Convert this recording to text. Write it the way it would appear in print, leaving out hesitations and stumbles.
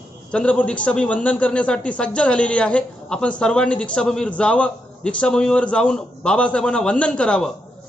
चंद्रपूर दीक्षाभूमी वंदन करण्यासाठी सज्ज झालेली आहे. आपण सर्वांनी दीक्षाभूमीवर जावं, दीक्षाभूमीवर जाऊन बाबासाहेबांना वंदन करावं.